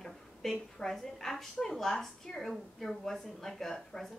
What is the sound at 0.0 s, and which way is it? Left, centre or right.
A woman's voice, centre.